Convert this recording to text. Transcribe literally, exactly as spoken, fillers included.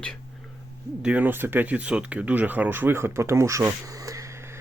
дев'яносто п'ять відсотків. Дуже хороший выход, тому що.